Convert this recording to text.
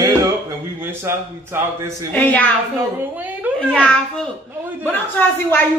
Met up and we went shopping, we talked and said, And y'all fucked. We ain't do And y'all fucked. No, we didn't. But I'm trying to see why you.